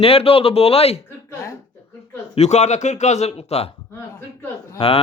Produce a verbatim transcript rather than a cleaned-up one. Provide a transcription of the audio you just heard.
Nerede oldu bu olay? Kırk kazıktı, kırk kazık. Yukarıda kırk kazıklıkta. Ha, kırk kazık. Ha.